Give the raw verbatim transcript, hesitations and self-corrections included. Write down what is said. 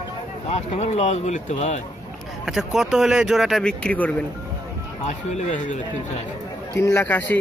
Customer loss বলিস তো ভাই। আচ্ছা, কত হলে জোড়াটা বিক্রি করবেন? আশি হলে বেচা যাবে, তিনশো আশি। তিন লাখ আশি।